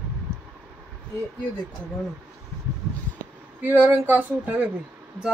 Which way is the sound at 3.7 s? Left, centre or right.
Right.